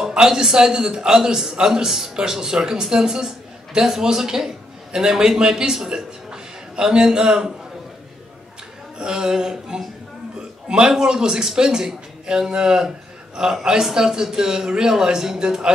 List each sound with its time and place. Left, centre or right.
0.1 s a man's voice: centre
8.9 s a man's voice: centre
10.3 s a sound: right
10.9 s a man's voice: centre